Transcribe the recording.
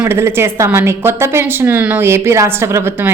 విడుదల చేస్తామని, కొత్త పెన్షన్లను ఏపీ రాష్ట్ర ప్రభుత్వం.